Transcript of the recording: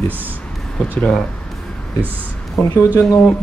です。こちらです。この標準の